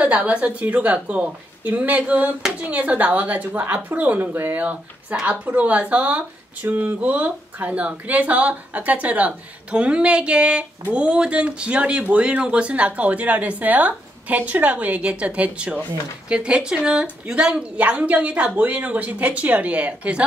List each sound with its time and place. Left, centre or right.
0.0 s speech: centre